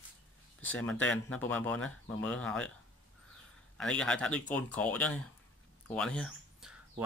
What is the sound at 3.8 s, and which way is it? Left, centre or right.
Speech, centre.